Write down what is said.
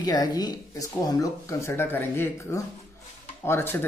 क्या है कि इसको हम लोग कंसिडर करेंगे एक और अच्छे।